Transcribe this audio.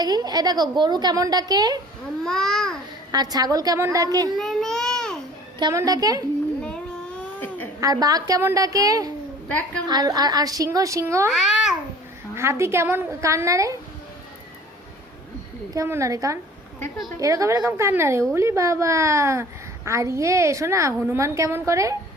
এই দেখো, গরু কেমন ডাকে? আর ছাগল কেমন ডাকে? কেমন ডাকে? আর বাঘ কেমন ডাকে? আর আর আর সিংহ, সিংহ, হাতি কেমন কান্না রে? কেমন রে কান? এরকম এরকম কান্না রে, ওলি বাবা। আর ইয়ে শোনা, হনুমান কেমন করে?